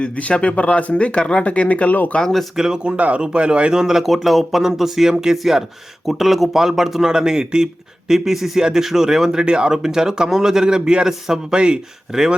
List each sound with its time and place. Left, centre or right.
0.0 s speech: left
2.2 s speech: centre
2.6 s speech: centre